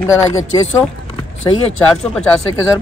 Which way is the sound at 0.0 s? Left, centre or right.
Centre.